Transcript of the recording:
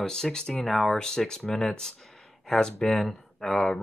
16 hours 6 minutes has been